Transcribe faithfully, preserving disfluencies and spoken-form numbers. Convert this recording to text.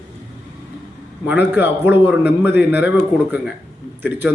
மனக்கு அவ்வளோ ஒரு நிம்மதி நிறைவு கொடுக்குங்க. திருச்செந்தூர்.